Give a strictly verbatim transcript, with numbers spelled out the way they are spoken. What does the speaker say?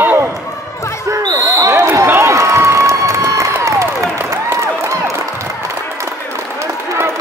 There we go.